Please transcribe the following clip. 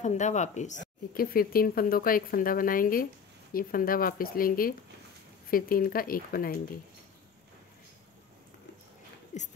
फंदा वापस। देखिए फिर 3 फंदों का एक फंदा बनाएंगे, ये फंदा वापस लेंगे, फिर 3 का एक बनाएंगे। इस।